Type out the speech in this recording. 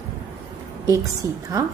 एक सीधा।